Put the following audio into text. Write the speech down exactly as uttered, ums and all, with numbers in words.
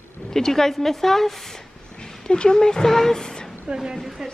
Did you guys miss us? Did you miss us?